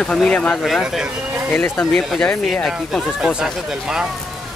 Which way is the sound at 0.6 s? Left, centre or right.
Centre.